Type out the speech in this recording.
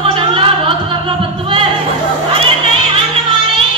डंडा बहुत कर रहा बत्तू है। अरे नहीं, अन्न मारे।